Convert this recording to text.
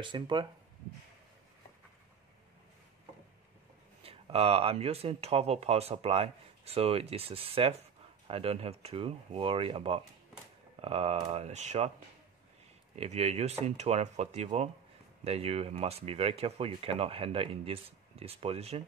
Simple. I'm using 12 volt power supply, so this is safe. I don't have to worry about the short. If you're using 240 volt, then you must be very careful. You cannot handle in this position.